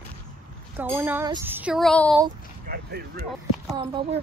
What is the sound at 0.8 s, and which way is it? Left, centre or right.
Speech, centre.